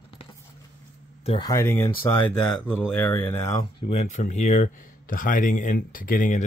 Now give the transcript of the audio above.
They're hiding inside that little area now. He went from here to hiding in to getting into